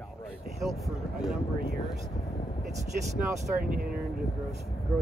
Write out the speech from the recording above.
The hilt for a number of years. It's just now starting to enter into the growth.